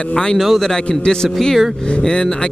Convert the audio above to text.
I know that I can disappear and I